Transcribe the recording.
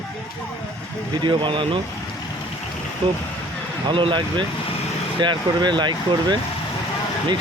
Video বানানো। খুব ভালো লাগবে, শেয়ার করবে, লাইক করবে।